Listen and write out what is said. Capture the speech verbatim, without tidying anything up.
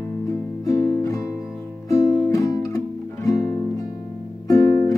(no speech)